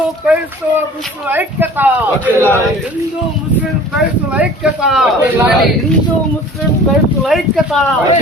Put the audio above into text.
క్రైస్తవ ముస్లిం ఐక్యత, హిందూ ముస్లిం క్రైస్తవుల ఐక్యత, హిందూ ముస్లిం క్రైస్తవుల ఐక్యత.